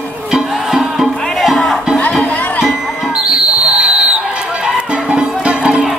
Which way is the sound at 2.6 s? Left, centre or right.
Centre.